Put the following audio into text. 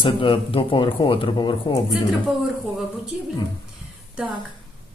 Це двоповерхова, триповерхова Це будівля? Триповерхова будівля. Так.